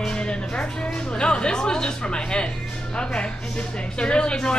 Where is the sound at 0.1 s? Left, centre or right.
Left.